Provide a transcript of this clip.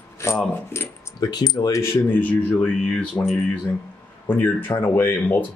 The cumulation is usually used when you're trying to weigh multiple